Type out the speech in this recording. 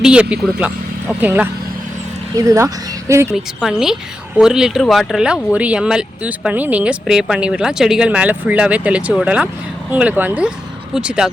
DAP கொடுக்கலாம். ஓகேங்களா? இதுதான். இதுக்கு மிக்ஸ் பண்ணி 1 லிட்டர் வாட்டரில் 1 ml use பண்ணி நீங்கள் ஸ்ப்ரே பண்ணி விடலாம். செடிகள் மேலே ஃபுல்லாகவே தெளித்து விடலாம். உங்களுக்கு வந்து பூச்சி தாக்கு.